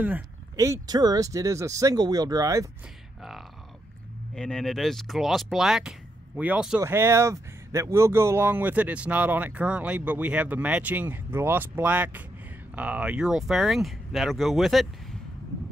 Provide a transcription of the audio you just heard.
8 Tourist. It is a single wheel drive, and then it is gloss black. We also have, that will go along with it, it's not on it currently, but we have the matching gloss black Ural fairing that'll go with it.